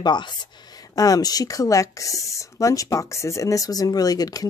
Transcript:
Boss. She collects lunch boxes, and this was in really good condition.